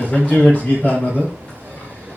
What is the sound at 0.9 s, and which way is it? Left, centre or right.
Speech, right.